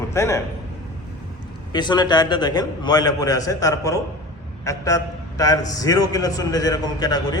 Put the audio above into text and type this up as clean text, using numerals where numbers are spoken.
তাই না? পেছনে টায়ারটা দেখেন ময়লা পড়ে আছে, তারপরেও একটা টায়ার 0 কিলো চললে যেরকম ক্যাটাগরি।